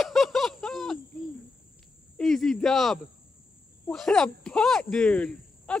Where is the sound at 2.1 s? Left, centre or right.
Centre.